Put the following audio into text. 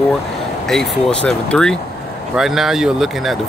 8473. Right now you're looking at the